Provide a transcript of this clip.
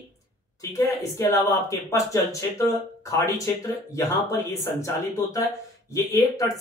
ठीक है, इसके अलावा आपके पश्च जल क्षेत्र, खाड़ी क्षेत्र, यहां पर ये संचालित होता है। ये एक तट।